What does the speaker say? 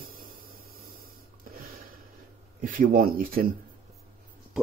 If you want, you can put